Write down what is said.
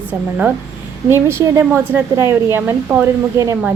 ചെമ്മണ്ണൂർ. നിമിഷയുടെ മോചനത്തിനായി ഒരു യമൻ പൗരൻ മുഖേന.